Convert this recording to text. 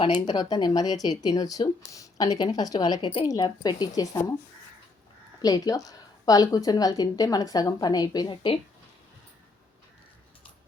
పని అయిన తర్వాత నెమ్మదిగా తినొచ్చు. అందుకని ఫస్ట్ వాళ్ళకైతే ఇలా పెట్టిచ్చేసాము ప్లేట్లో. వాళ్ళు కూర్చొని వాళ్ళు తింటే మనకు సగం పని అయిపోయినట్టే.